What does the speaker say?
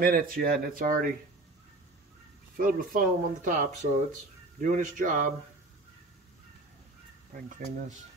Minutes yet, and it's already filled with foam on the top, so it's doing its job. I can clean this.